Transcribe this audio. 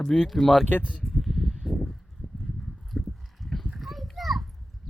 Büyük bir market.